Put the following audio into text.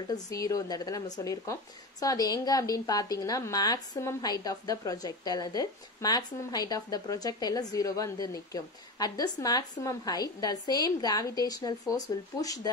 To 0 இந்த இடத்துல நம்ம சொல்லியிருக்கோம். ஸோ அது எங்க அப்படின்னு பார்த்தீங்கன்னா maximum height of the projectile. அது maximum height of the ப்ரொஜெக்டைல ஜீரோவா வந்து நிற்கும். At this maximum height, the same gravitational force will push the